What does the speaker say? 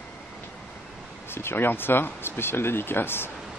Si tu regardes ça, spécial dédicace.